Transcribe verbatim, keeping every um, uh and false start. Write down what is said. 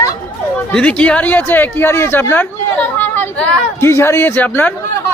দিদি, কি হারিয়েছে? কি হারিয়েছে আপনার? কি হারিয়েছে আপনার?